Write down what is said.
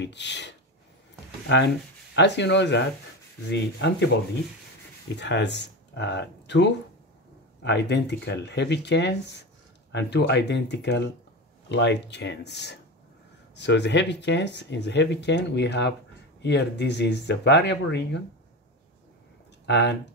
And as you know that the antibody, it has two identical heavy chains and two identical light chains. So the heavy chains, in the heavy chain we have here, this is the variable region and